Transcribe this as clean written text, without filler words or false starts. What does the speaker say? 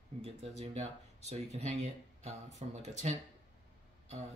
You can get that zoomed out. So you can hang it from like a tent.